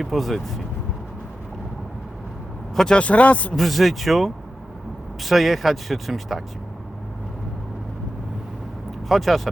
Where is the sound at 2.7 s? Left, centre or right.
Centre.